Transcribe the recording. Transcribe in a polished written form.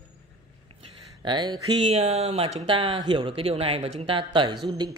Đấy, khi mà chúng ta hiểu được cái điều này và chúng ta tẩy giun định.